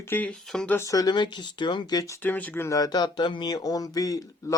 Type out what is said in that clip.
Peki şunu da söylemek istiyorum. Geçtiğimiz günlerde hatta Mi 11 Lite.